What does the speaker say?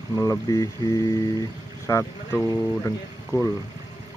Melebihi satu dengkul.